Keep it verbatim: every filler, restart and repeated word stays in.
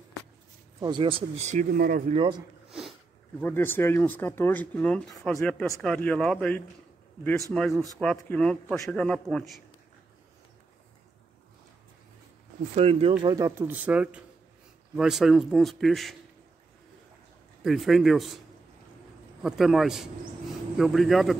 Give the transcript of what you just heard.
Fazer essa descida maravilhosa. Eu vou descer aí uns quatorze quilômetros, fazer a pescaria lá, daí desço mais uns quatro quilômetros para chegar na ponte. Com fé em Deus vai dar tudo certo. Vai sair uns bons peixes. Tem fé em Deus. Até mais. E obrigado a